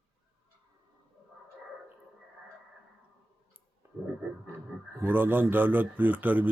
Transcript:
Buradan devlet büyükleri.